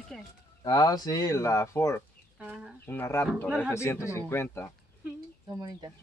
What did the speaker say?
Ah, sí, la Ford. Ajá. Una Raptor F-150. Son bonitas.